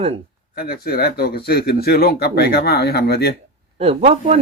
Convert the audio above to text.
คันอยากซื้อหลายตัวก็ซื้อขึ้นซื้อลงกลับไปกลับมาเอาอยู่หั่นว่าติ เออ บ่